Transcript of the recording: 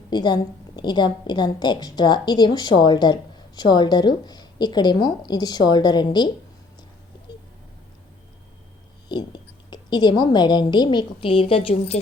ఇదంతా ఎక్స్ట్రా. ఇదేమో షోల్డరు, ఇక్కడేమో ఇది షోల్డర్ అండి. ఇదేమో మెడండి. మీకు క్లియర్గా జూమ్ చేసి.